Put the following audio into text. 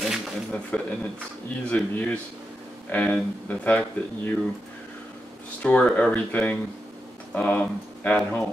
In its ease of use and the fact that you store everything at home.